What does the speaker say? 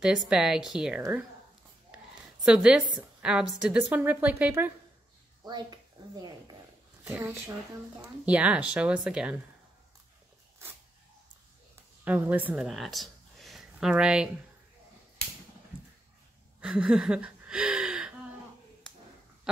This bag here. So this, Abs, did this one rip like paper? Like, very good. Can I show them again? Yeah, show us again. Oh, listen to that. All right.